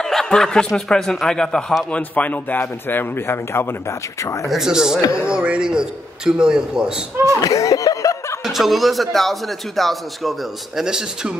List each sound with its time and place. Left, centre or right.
0.0 s snicker: centre
0.7 s speech: centre
1.9 s a man's voice: centre; by 4.5 s left
4.5 s a man's voice: centre
7.4 s snicker: left
8.5 s a man's voice: centre